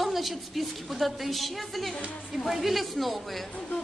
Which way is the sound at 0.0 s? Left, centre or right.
Centre.